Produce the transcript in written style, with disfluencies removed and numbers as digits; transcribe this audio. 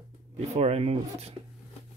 before I moved.